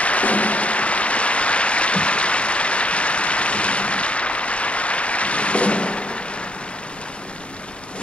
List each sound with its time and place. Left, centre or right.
0.0 s applause: left